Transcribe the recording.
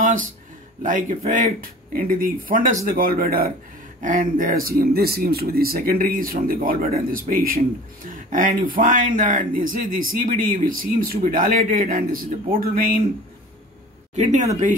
Mass like effect into the fundus of the gallbladder, and this seems to be the secondaries from the gallbladder in this patient. And you find that this is the CBD, which seems to be dilated, and this is the portal vein. Kidney of the patient.